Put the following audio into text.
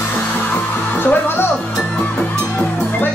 সবাই ভালো? সবাই।